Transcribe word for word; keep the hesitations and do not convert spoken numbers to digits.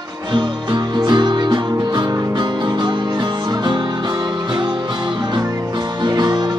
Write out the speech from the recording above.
(no speech)